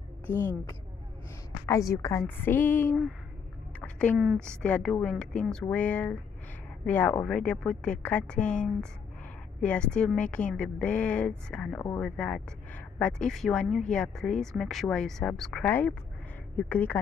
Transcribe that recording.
Thing. As you can see, things they are doing things well. They are already put the curtains, they are still making the beds and all that. But if you are new here, please make sure you subscribe, you click.